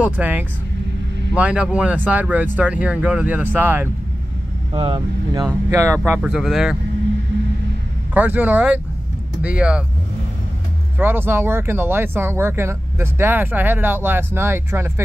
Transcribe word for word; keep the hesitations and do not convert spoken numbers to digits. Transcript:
Tanks lined up on one of the side roads, starting here and go to the other side. Um, you know, P I R proper's over there. Car's doing all right. The uh, throttle's not working, the lights aren't working. This dash, I had it out last night trying to fix.